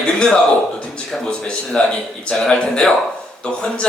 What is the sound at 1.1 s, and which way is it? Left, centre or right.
Speech, centre.